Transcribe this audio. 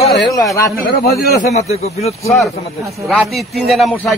हेर्नु न, राति समातेको विनोद सर, राति 3 जना मोटरसाइकल।